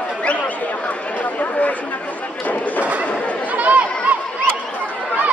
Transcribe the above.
Yo no lo sé llamar, tampoco es una cosa que...